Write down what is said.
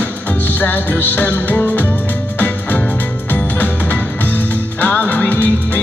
sadness and woe. Times we